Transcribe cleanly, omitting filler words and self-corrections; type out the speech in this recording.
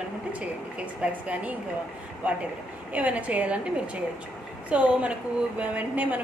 అనుకుంటే చేయండి. Face packs కానీ ఇంకా వాటెవర్ ఏమైనా చేయాలంటే మీరు చేయొచ్చు. సో మనకు వెంటనే మనం.